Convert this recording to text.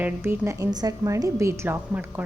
ಎರಡು ಬೀಡನ್ನ ಇನ್ಸರ್ಟ್ ಮಾಡಿ ಬೀಡ್ ಲಾಕ್ ಮಾಡ್ಕೊಳ್ಳೋಣ.